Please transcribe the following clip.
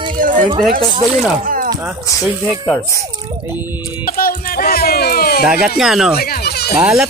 20 hectares ba yun ah? Ha? 20 hectares. Dagat nga, no? Maalat.